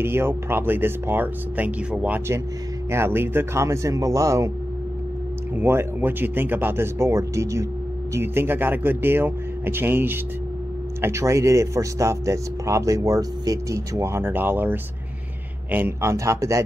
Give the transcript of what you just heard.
Video, probably this part, so thank you for watching. Yeah, leave the comments in below what you think about this board. Do you think I got a good deal? I traded it for stuff that's probably worth $50 to $100. And on top of that,